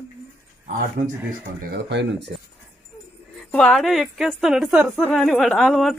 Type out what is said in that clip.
ఆటి నుంచి తీసుకుంటే కదా పైనుంచి. వాడే ఎక్కేస్తున్నాడు సరసరా అని, వాడు అలవాటు.